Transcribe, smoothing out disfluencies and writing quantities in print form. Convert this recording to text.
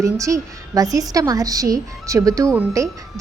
గురించి వశిష్ఠ మహర్షి చెబుతూ ఉంటే.